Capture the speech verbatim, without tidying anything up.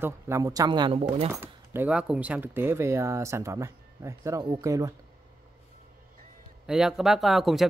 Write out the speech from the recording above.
Thôi là một trăm ngàn một bộ nhá. Đấy, các bác cùng xem thực tế về uh, sản phẩm này. Đây, rất là ok luôn. Đây các bác uh, cùng xem.